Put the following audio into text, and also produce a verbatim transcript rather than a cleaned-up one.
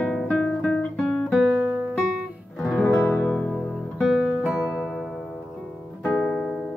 (no speech)